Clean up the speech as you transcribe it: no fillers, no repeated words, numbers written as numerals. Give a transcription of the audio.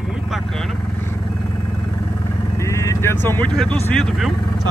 Muito bacana. E eles são muito reduzidos, viu?